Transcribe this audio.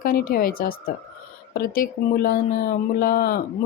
ठेवायचं असतं. प्रत्येक मुलांना.